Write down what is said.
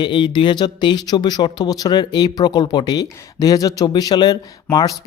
এই 2023-24 অর্থ বছরের এই প্রকল্পটি 2024 সালের মার্চ।